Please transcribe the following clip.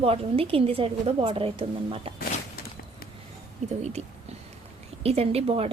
Border ఉంది, కింది side కూడా బార్డర్ అవుతుంది అనమాట. ఇదండి బార్డర్.